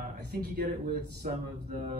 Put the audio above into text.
I think you get it with some of the